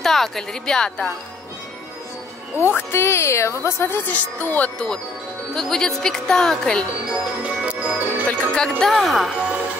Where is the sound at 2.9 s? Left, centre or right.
Left.